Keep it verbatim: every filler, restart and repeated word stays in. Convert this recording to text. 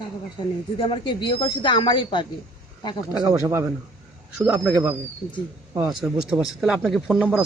টাকা পয়সা নেই, যদি আমার কেউ বিয়ে করে শুধু আমারই পাবে, টাকা পয়সা। টাকা পয়সা পাবে না, শুধু আপনাকে পাবে। জি। ও আচ্ছা, বুঝতে পারছি। তাহলে আপনাকে ফোন নাম্বার।